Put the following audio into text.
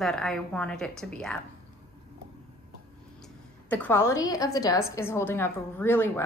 That I wanted it to be at. The quality of the desk is holding up really well.